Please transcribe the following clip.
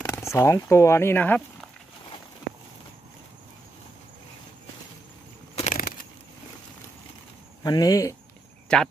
สองตัวนี่นะครับ วันนี้ จัด